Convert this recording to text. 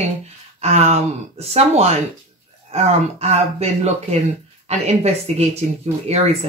Someone I've been looking and investigating you, Aries.